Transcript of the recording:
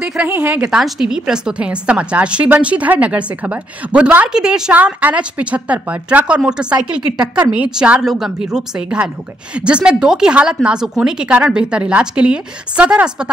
देख रहे हैं गीतांश टीवी, प्रस्तुत हैं समाचार। श्री बंशीधर नगर से खबर। बुधवार की देर शाम NH 75 पर ट्रक और मोटरसाइकिल की टक्कर में 4 लोग गंभीर रूप से घायल हो गए, जिसमें 2 की हालत नाजुक होने के कारण बेहतर इलाज के लिए सदर अस्पताल।